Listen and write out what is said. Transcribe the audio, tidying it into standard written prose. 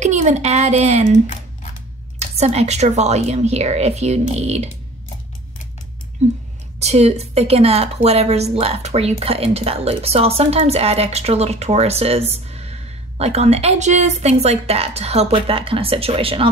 You can even add in some extra volume here if you need to thicken up whatever's left where you cut into that loop. So I'll sometimes add extra little toruses like on the edges, things like that to help with that kind of situation.